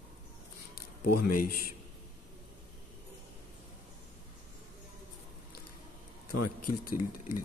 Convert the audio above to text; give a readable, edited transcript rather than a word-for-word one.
Por mês. Então aqui ele